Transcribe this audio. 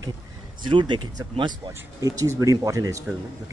ज़रूर देखें, it's must watch. एक चीज़ बड़ी इंपॉर्टेंट है इस फिल्म में।